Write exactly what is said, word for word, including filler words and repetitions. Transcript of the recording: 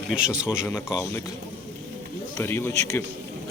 Більше схоже на кавник. Тарілочки.